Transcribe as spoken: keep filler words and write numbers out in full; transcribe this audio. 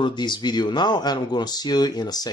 This video now, and I'm gonna see you in a second.